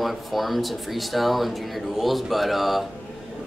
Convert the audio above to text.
My performance in freestyle and junior duels, but.